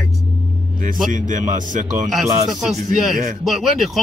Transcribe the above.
They see them as second class citizens. Yes. Yeah. But when they come